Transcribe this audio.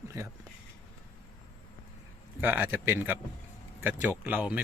นะครับ ก็อาจจะเป็นกับ กระจกเราไม่